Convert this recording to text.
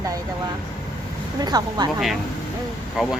ใด แต่ว่ามันเป็นข้าวของบ้านเฮา บ่แห้ง เออ เขาบ่